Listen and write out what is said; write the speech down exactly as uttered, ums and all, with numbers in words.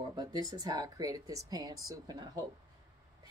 But this is how I created this pan soup, and I hope.